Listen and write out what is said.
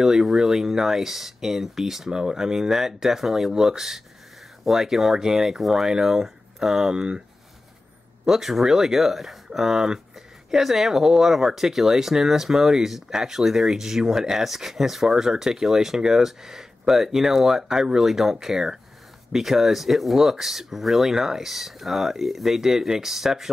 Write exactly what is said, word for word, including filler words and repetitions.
Really, really nice in beast mode. I mean, that definitely looks like an organic rhino. Um, looks really good. Um, he doesn't have a whole lot of articulation in this mode. He's actually very G one-esque as far as articulation goes. But you know what? I really don't care because it looks really nice. Uh, they did an exceptional